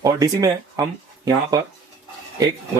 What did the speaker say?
और डीसी में हम यहाँ पर एक